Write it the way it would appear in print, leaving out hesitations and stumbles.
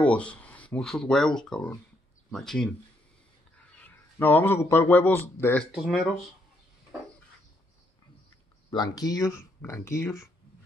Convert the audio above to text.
Huevos, muchos huevos, cabrón. Machín. No, vamos a ocupar huevos de estos meros. Blanquillos, blanquillos.